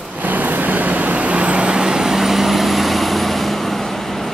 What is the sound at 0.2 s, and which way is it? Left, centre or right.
Vehicle, right.